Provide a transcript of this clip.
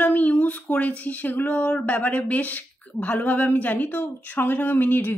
আমি ইউজ করেছি সেগুলোর ব্যাপারে বেশ ভালোভাবে আমি জানি, তো সঙ্গে সঙ্গে মিনি।